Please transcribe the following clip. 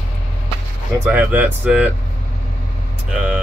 Once I have that set,